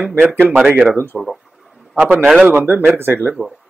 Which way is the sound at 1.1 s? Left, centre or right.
Centre.